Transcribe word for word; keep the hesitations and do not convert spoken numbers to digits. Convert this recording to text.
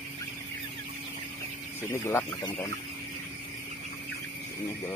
Sini gelap nih teman-teman. Sini gelap.